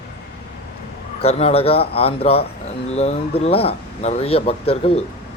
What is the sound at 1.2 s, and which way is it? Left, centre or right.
Speech, left.